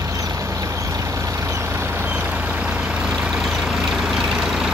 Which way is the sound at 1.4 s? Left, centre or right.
Right.